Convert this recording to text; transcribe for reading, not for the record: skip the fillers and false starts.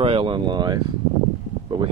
Trail in life, but we